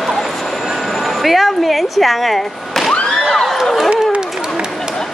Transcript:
不要勉强哎。